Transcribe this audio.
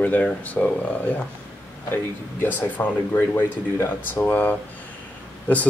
There. So yeah, I guess I found a great way to do that. So this